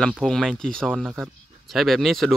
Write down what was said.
ลำโพงแมงจีซอนนะครับ ใช้แบบนี้สะดวก